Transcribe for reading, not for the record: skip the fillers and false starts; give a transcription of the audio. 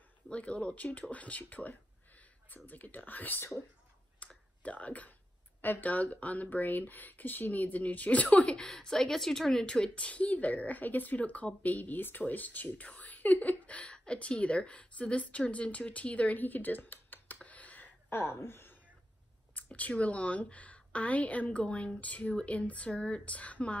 Like a little chew toy. Chew toy. Sounds like a dog's toy. Dog. I have dog on the brain because she needs a new chew toy. So I guess you turn it into a teether. I guess we don't call babies toys chew toy. A teether. So this turns into a teether and he could just chew along. I am going to insert my